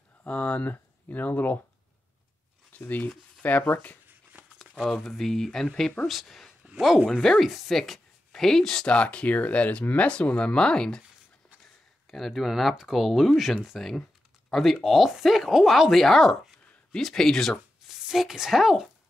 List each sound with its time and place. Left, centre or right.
0.3 s speech: left
2.7 s speech: left
4.1 s dog: right
4.8 s speech: centre
6.0 s speech: centre
12.1 s speech: centre
17.8 s speech: centre